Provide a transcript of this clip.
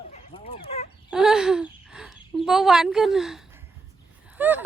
เบาหวานขึ้น